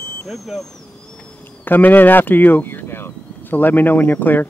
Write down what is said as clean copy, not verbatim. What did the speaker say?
Heads up. Coming in after you. Gear down. So let me know when you're clear.